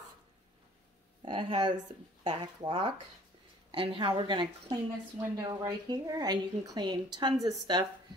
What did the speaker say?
That has BacLock. And how we're gonna clean this window right here. And you can clean tons of stuff.